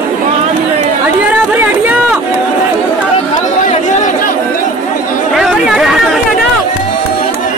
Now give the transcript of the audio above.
हटियो रे, हटियो। हटो।